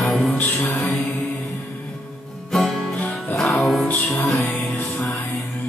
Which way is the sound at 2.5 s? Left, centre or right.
Centre.